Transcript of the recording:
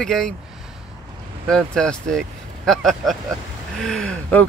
Again. Fantastic.